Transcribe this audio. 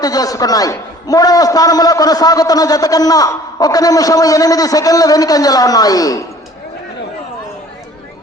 చేసుకున్నాయి. మూడవ స్థానంలో కొనసాగుతున్న జత కన్నా 1 నిమిషం 8 సెకండ్లు వెనుకంజలో ఉన్నాయి.